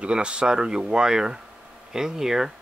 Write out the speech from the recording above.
You're gonna solder your wire in here.